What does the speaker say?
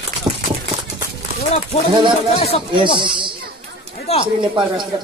एउटा फोटो। यस श्री नेपाल राष्ट्रिय।